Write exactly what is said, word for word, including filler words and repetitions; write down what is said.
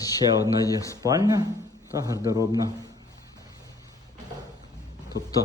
Ще одна є спальня та гардеробна. Тобто.